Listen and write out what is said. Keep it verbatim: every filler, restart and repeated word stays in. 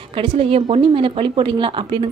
கடைசியில் என் பொன்னி மேலே பழி போடுறீங்களா அப்படின்னு.